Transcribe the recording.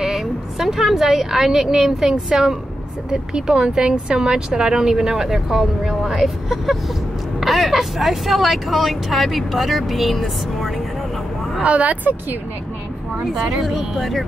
Sometimes I nickname things so, people and things so much that I don't even know what they're called in real life. I felt like calling Tybee Butterbean this morning. I don't know why. Oh, that's a cute nickname for him, Butterbean. Butter.